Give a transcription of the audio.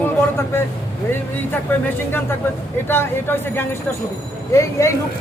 বড় থাকবে, এই থাকবে, মেশিন গান থাকবে। এটা হচ্ছে গ্যাংস্টার ছবি। এই লুক।